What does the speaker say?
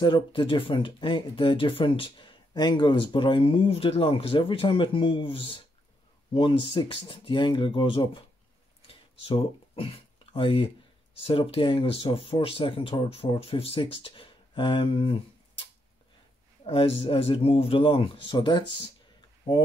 Set up the different angles, but I moved it along because every time it moves 1/6, the angle goes up. So I set up the angles, so first, second, third, fourth, fifth, sixth, as it moved along. So that's all.